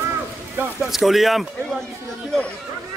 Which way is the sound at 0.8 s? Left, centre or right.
Centre.